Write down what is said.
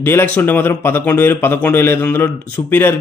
Deluxe ఉంటే మాత్రం 11,000, 11,500, superior.